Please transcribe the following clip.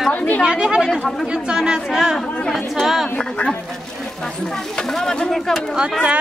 यहाँ देखा नि, यो चना छ, यो छ अचार।